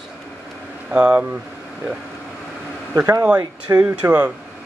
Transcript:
Yeah. They're kind of like 2 to a